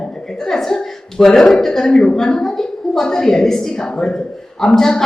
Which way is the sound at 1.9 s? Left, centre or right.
Left.